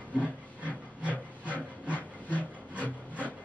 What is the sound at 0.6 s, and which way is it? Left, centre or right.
Hiss, right.